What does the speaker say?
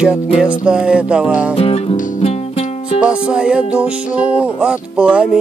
Вместо этого, спасая душу от пламени.